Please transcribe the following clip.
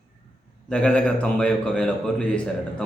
దగ్గర దగ్గర 91,000 కోట్లు చేశారట.